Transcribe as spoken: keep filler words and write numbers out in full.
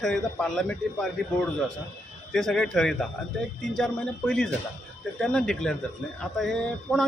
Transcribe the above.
ठरयता parliamentary party board जो आसा ते सगळे ठरयता आनी ते एक तीन चार म्हयने पयलीं जाता, ते तेन्ना डिक्लेर जातलें. आतां हे कोणाक.